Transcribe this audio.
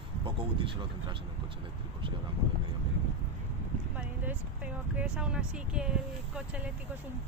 Poco útil solo centrarse en el coche eléctrico si hablamos del medio ambiente. Vale, entonces, ¿pero crees aún así que el coche eléctrico es un